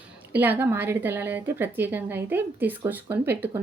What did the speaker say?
ఇలాగ మారేడు దళాలు అయితే ప్రత్యేకంగా అయితే తీసుకొచ్చుకొని పెట్టుకున్నాను.